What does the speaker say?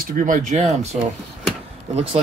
To be my jam, so it looks like.